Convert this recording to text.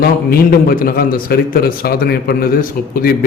மீண்டும் பார்த்தீங்கன்னாக்கா அந்த சரித்திர சாதனையை பண்ணுது. ஸோ புதிய.